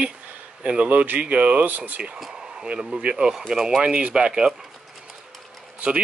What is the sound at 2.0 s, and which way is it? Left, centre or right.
Rub, right.